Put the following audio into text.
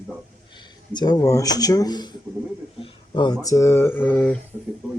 Ця важча. А, це.